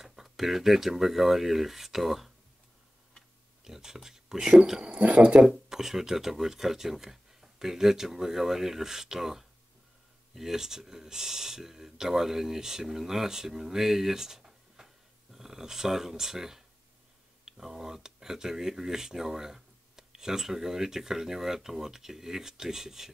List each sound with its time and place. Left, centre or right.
0.0 s speech: centre
3.6 s speech: centre
4.9 s speech: right
5.3 s speech: centre